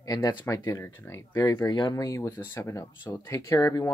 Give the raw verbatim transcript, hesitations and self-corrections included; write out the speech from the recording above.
And that's my dinner tonight. Very, very yummy with a seven up. So take care, everyone.